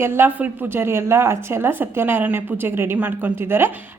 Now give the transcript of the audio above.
ಎಲ್ಲ ಫುಲ್ ಪೂಜಾರಿ ಎಲ್ಲ ಆಚೆ ಎಲ್ಲ ಸತ್ಯನಾರಾಯಣ ಪೂಜೆಗೆ ರೆಡಿ ಮಾಡ್ಕೊತಿದ್ದಾರೆ.